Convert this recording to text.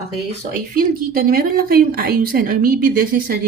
Okay, so I feel dito na meron lang kayong aayusin or maybe this is a